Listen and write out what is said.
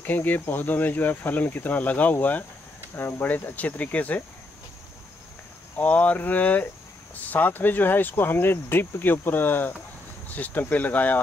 देखेंगे पौधों में जो है फलन कितना लगा हुआ है बड़े अच्छे तरीके से। और साथ में जो है इसको हमने ड्रिप के ऊपर सिस्टम पे लगाया।